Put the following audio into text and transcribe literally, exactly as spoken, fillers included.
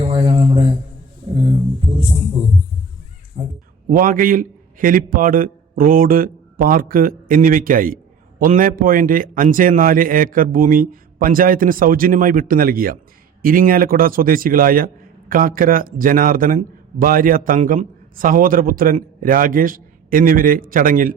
ായതാണ് നമ്മുടെ ഏഹ്, ടൂറിസം വകുപ്പ്. അത് വാകയിൽ helipad, road, park എന്നിവയ്ക്കായി ഒന്ന് പോയിന്റ് അഞ്ച് നാല് ഏക്കർ ഭൂമി പഞ്ചായത്തിന് സൗജന്യമായി വിട്ടു നൽകിയ ഇരിങ്ങാലക്കുട സ്വദേശികളായ കാക്കര ജനാർദ്ദനൻ, ഭാര്യ തങ്കം, സഹോദരപുത്രൻ രാകേഷ് എന്നിവരെ ചടങ്ങിൽ.